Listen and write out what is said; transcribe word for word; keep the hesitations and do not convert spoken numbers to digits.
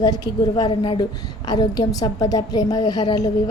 వారికి గురువారం నాడు ఆరోగ్యం, సంపద, ప్రేమ వ్యవహారాలు.